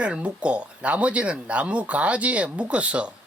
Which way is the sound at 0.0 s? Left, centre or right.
Centre.